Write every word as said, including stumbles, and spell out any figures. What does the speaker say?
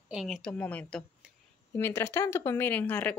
en estos momentos. Y mientras tanto, pues miren, a